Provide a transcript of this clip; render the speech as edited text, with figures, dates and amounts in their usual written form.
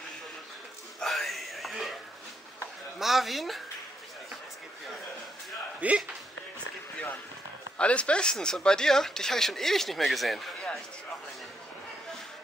Marvin? Richtig, es geht Björn. Wie? Es geht Björn. Alles bestens. Und bei dir? Dich habe ich schon ewig nicht mehr gesehen. Ja, ich dich auch länger nicht.